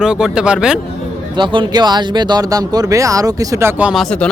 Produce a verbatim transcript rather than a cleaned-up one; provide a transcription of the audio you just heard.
করতে পারবেন। যখন কেউ আসবে দরদাম করবে, আরও কিছুটা কম আছে তো।